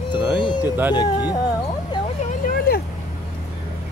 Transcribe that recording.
Estranho ter dália aqui. Olha, olha, olha, olha.